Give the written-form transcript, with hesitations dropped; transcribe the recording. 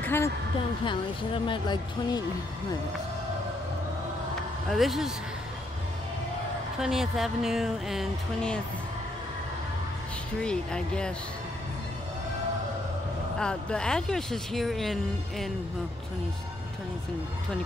Kind of downtown. I said I'm at like 20. What is this? This is 20th Avenue and 20th Street, I guess. The address is here in well, 20th and